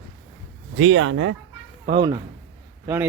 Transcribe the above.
જીયા અને ભાવના ત્રણેય.